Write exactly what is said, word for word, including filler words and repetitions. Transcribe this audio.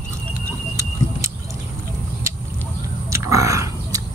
Ah.